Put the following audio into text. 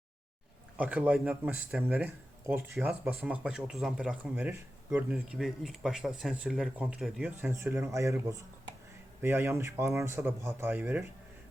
Akıllı aydınlatma sistemleri Gold cihaz basamak başı 30 amper akım verir. Gördüğünüz gibi ilk başta sensörleri kontrol ediyor. Sensörlerin ayarı bozuk veya yanlış bağlanırsa da bu hatayı verir.